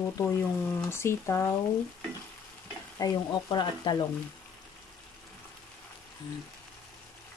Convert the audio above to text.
Luto yung sitaw, ay yung okra at talong.